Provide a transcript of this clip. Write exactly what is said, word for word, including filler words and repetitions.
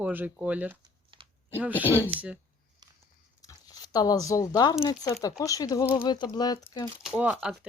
Схожий колір. Я в шоці. Фталазол Дарниця, також від голови таблетки. О,.